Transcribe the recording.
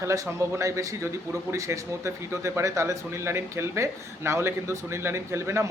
খেলার সম্ভাবনাই বেশি। যদি পুরোপুরি শেষ মুহূর্তে ফিট হতে পারে তাহলে সুনীল নারিন খেলবে, না হলে কিন্তু সুনীল নারিন খেলবে না।